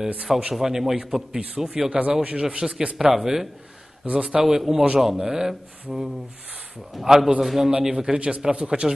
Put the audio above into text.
Sfałszowanie moich podpisów i okazało się, że wszystkie sprawy zostały umorzone albo ze względu na niewykrycie sprawców, chociaż.